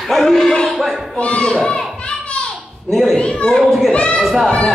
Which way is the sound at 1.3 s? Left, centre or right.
Left.